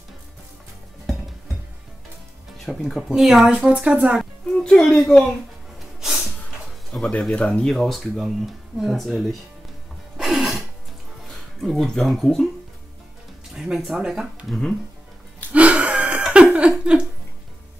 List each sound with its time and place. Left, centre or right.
2.6 s speech: centre
3.0 s speech: centre
3.5 s speech: centre
4.5 s a child's voice: centre
6.9 s a child's voice: left
7.6 s speech: centre
10.1 s music: centre
11.2 s speech: centre
13.6 s speech: centre
15.5 s a sound: right